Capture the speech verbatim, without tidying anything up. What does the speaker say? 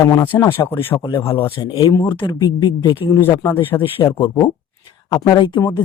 কেমন আছেন? আশা করি সকলে ভালো আছেন। এই মুহূর্তের big big breaking news আপনাদের সাথে শেয়ার করব। আপনারা ইতিমধ্যে।